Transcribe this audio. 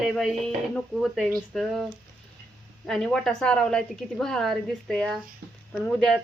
बाई, नको होतंय नुसतं. आणि वाटा सारावलाय ते किती भारी दिसतंय या. पण उद्या.